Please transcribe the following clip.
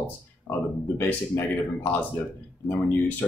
The basic negative and positive. And then when you start